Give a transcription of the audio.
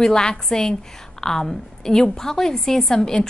Relaxing. You'll probably see some